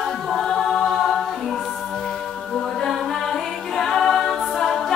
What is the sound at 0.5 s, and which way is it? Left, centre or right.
A capella, centre.